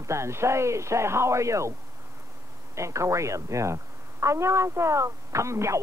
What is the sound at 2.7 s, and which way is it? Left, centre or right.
Speech, right.